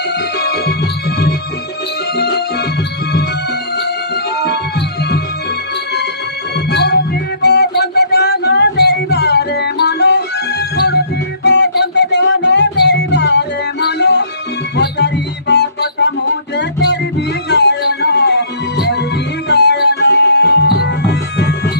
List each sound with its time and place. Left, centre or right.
0.4 s music: left
6.7 s music: left
11.4 s music: left